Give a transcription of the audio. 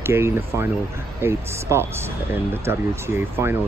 Gain the final 8 spots in the WTA final.